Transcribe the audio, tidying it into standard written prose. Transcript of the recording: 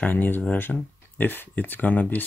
Chinese version, if it's gonna be.